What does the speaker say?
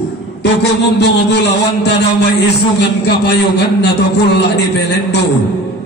To kumombong bulawanta dao mai isungan kapayunganna to kulla' dipelendu'.